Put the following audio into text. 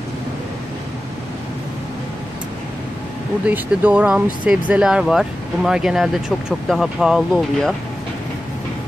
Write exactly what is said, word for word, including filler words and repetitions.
Burada işte doğranmış sebzeler var. Bunlar genelde çok çok daha pahalı oluyor.